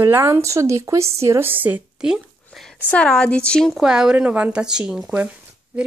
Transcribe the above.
Lancio di questi rossetti sarà di 5,95 euro.